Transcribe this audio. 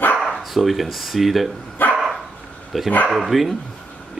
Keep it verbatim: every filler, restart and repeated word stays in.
So you can see that the hemoglobin.